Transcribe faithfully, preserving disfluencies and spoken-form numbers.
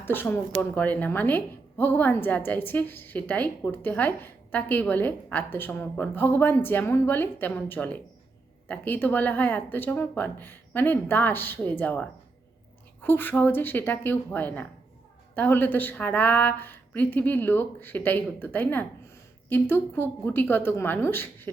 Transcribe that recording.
আত্মসমর্পণ করে না, মানে ভগবান যা চাইছে সেটাই করতে হয়, তাকেই বলে আত্মসমর্পণ। ভগবান যেমন বলে তেমন চলে, তাকেই তো বলা হয় আত্মসমর্পণ, মানে দাস হয়ে যাওয়া। খুব সহজে সেটা কেউ হয় না, তাহলে তো সারা পৃথিবীর লোক সেটাই হতো, তাই না? কিন্তু খুব গুটিকতক মানুষ।